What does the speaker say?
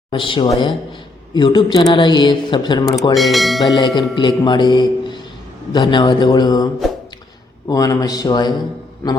ಶಿವಾಯ. YouTube ಚಾನಲಾಗಿ subscribe ಮಾಡ್ಕೊಳ್ಳಿ, bell icon click ಮಾಡಿ. ಧನ್ಯವಾದಗಳು. ಓಂ ನಮಃ ಶಿವಾಯ. ನಮಸ್ಕಾರ.